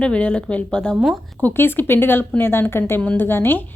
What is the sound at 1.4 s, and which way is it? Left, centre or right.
A woman's voice, left.